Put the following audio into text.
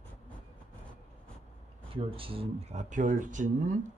별진입니다. 별진.